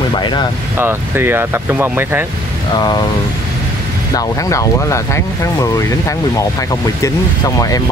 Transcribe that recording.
17 đó anh. Thì tập trong vòng mấy tháng? Đầu tháng đầu là tháng 10 đến tháng 11 2019, xong rồi em.